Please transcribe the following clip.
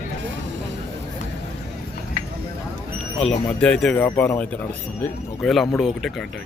వాళ్ళ మధ్య అయితే వ్యాపారం అయితే నడుస్తుంది. ఒకవేళ అమ్ముడు ఒకటే కాంటాక్ట్.